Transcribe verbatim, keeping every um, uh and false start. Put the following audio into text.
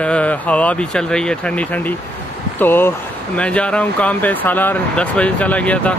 हवा भी चल रही है ठंडी ठंडी। तो मैं जा रहा हूँ काम पे। सालार दस बजे चला गया था।